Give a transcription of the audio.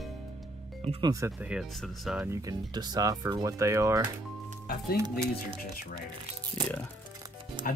I'm just going to set the hits to the side and you can decipher what they are. I think these are just rares. Yeah. I